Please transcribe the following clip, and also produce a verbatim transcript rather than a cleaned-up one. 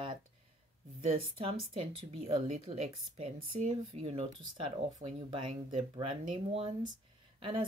The stamps tend to be a little expensive, you know, to start off when you're buying the brand name ones. And as